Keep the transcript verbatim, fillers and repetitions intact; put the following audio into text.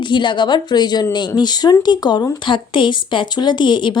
ঘি লাগাবার প্রয়োজন নেই। মিশ্রণটি গরম থাকতেই স্প্যাচুলা দিয়ে এভাবে।